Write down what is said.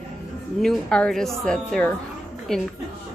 New artists that they're in.